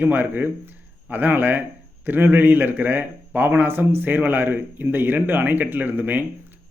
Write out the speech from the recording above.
அதிகமாக இருக்குது. அதனால் திருநெல்வேலியில் இருக்கிற பாபநாசம், சேர்வலாறு இந்த 2 அணைக்கட்டிலிருந்துமே